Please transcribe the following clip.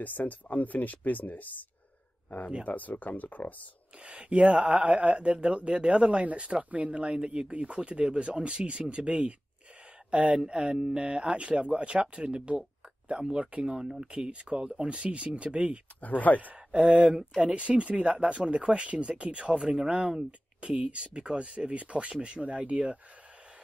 This sense of unfinished business that sort of comes across. Yeah, the other line that struck me in the line that you quoted there was "unceasing to be." And actually I've got a chapter in the book that I'm working on Keats called Unceasing to Be. Right. And it seems to be that that's one of the questions that keeps hovering around Keats because of his posthumous, you know, the idea.